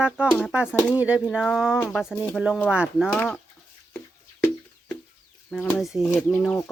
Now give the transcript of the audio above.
ตากล้องให้ป้าสนีเด้อพี่น้องป้าสนีเพิ่นลงวัดเนาะ แม่ก็เลยสิเฮ็ดเมนู